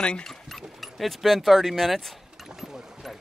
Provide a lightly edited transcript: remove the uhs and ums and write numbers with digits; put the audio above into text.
It's been 30 minutes.